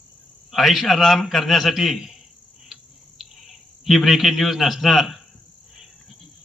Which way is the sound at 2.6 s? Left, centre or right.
Centre.